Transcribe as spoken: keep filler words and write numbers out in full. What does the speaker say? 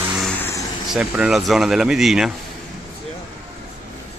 Sempre nella zona della Medina.